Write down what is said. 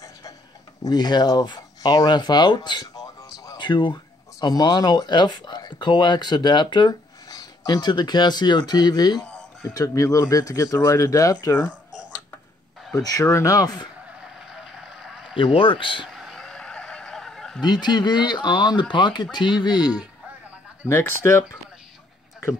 We have RF out to a mono F coax adapter into the Casio TV. It took me a little bit to get the right adapter, but sure enough, it works. DTV on the Pocket TV. Next step,